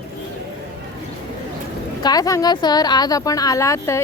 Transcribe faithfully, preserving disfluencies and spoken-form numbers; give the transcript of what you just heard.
काय सांगाल सर, आज आपण आलात?